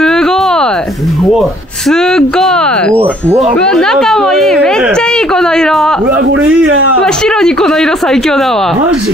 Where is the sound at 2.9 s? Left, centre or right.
Centre.